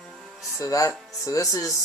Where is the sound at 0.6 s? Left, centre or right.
Left.